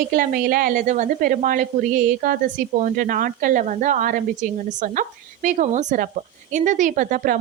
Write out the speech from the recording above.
கிழமையில அல்லது வந்து பெருமாளுக்குரிய ஏகாதசி போன்ற நாட்களில் வந்து ஆரம்பிச்சிங்கன்னு சொன்னால் மிகவும் சிறப்பு. இந்த தீபத்தை.